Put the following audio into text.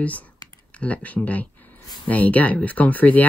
Election Day. There you go. We've gone through the